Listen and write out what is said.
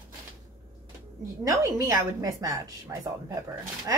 Knowing me, I would mismatch my salt and pepper.